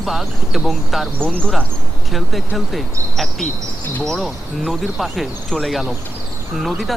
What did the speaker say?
বাঘ এবং তার বন্ধুরা খেলতে খেলতে একটি বড় নদীর পাশে চলে গেল। নদীটা।